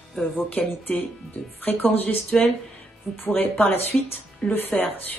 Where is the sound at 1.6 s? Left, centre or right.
Left.